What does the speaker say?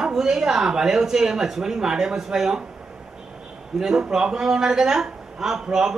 భూదేవి భలే వచ్చే మర్చిపోయి మాటే మర్చిపోయాం. మీరు ఏదో ప్రాబ్లంలో ఉన్నారు కదా, ఆ ప్రాబ్లం.